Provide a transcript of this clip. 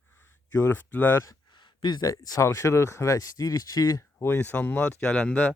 görübdülər. Biz də çalışırıq və istəyirik ki, o insanlar gələndə.